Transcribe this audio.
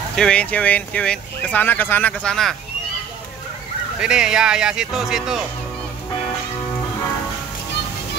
Ciwin, Ciwin, Ciwin. Ke sana, ke sana, ke sana. Sini, ya, ya, situ, situ.